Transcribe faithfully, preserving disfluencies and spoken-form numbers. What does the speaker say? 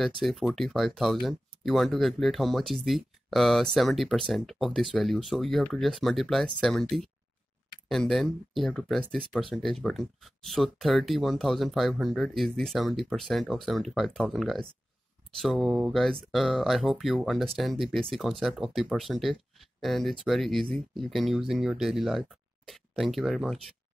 Let's say forty-five thousand. You want to calculate how much is the, uh, seventy percent of this value. So you have to just multiply seventy and then you have to press this percentage button. So thirty-one thousand five hundred is the seventy percent of seventy-five thousand, guys. So guys, uh, I hope you understand the basic concept of the percentage, and it's very easy. You can use in your daily life. Thank you very much.